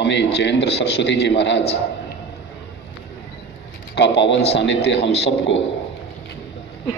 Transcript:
स्वामी जयेंद्र सरस्वती जी महाराज का पावन सानिध्य हम सबको।